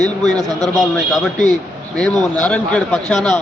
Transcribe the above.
జైలుకు పోయిన సందర్భాలు ఉన్నాయి. కాబట్టి మేము నారాయణఖేడ్ పక్షాన